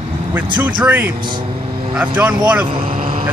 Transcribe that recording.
With two dreams. I've done one of them.